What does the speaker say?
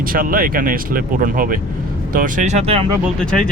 ইনশাল্লাহ এখানে আসলে পূরণ হবে। তো সেই সাথে আমরা বলতে চাই।